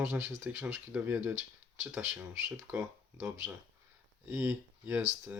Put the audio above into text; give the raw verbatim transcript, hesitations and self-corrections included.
Można się z tej książki dowiedzieć. Czyta się szybko, dobrze i jest.